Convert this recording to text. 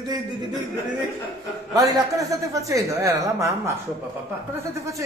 Ma di là, cosa state facendo? Era la mamma sopra papà. Cosa state facendo?